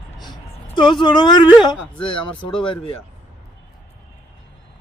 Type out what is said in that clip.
তোর ছোট ভাইয়ের বিয়া? যে আমার ছোট ভাইয়ের বিয়া।